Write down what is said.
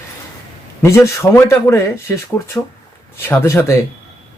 নিজের সময়টা করে শেষ করছো, সাথে সাথে।